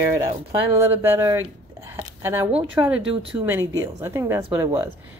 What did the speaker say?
I will plan a little better, and I won't try to do too many deals. I think that's what it was.